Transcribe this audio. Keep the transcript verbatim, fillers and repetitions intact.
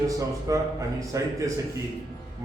संस्था आणि साहित्य सखी.